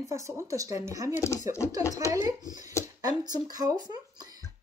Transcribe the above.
Einfach so unterstellen. Wir haben ja diese Unterteile zum Kaufen.